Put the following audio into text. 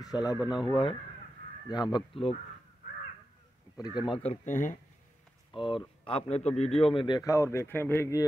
शाला बना हुआ है जहाँ भक्त लोग परिक्रमा करते हैं। और आपने तो वीडियो में देखा और देखें भी कि।